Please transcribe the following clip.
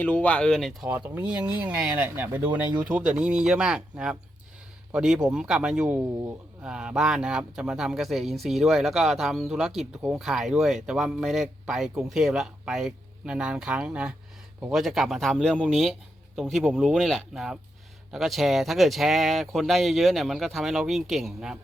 รู้ว่าเออเนี่ยถอดตรงนี้อย่างนี้ยังไงอะไรเนี่ยไปดูใน YouTube เดี๋ยวนี้มีเยอะมากนะครับ พอดีผมกลับมาอยู่ บ้านนะครับ จะมาทำเกษตรอินทรีย์ด้วย แล้วก็ทำธุรกิจโครงข่ายด้วย แต่ว่าไม่ได้ไปกรุงเทพแล้วไปนานๆครั้งนะ ผมก็จะกลับมาทำเรื่องพวกนี้ ตรงที่ผมรู้นี่แหละนะครับ แล้วก็แชร์ ถ้าเกิดแชร์คนได้เยอะๆเนี่ยมันก็ทำให้เรายิ่งเก่งนะครับ